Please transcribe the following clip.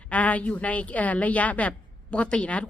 อยู่ในระยะแบบปกตินะ